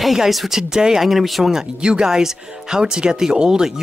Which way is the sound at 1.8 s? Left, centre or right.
Centre.